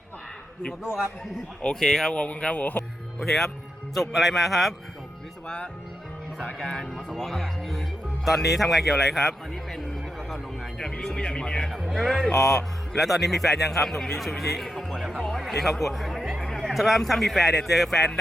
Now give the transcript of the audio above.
อยู่กับลูกครับ โอเคครับขอบคุณครับผมโอเคครับ จบอะไรมาครับ จบวิศวะอุตสาหการมศวครับ ตอนนี้ทำงานเกี่ยวอะไรครับ ตอนนี้เป็นวิศวกรโรงงานอยู่มิตซูบิชิมอเตอร์ครับ อ๋อ แล้วตอนนี้มีแฟนยังครับหนุ่มมิซูบิชิ ครอบครัวแล้วครับ มีครอบครัวถ้ามีแฟนเนี่ยเจอแฟน